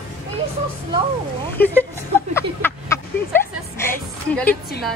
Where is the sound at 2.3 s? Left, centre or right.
Centre.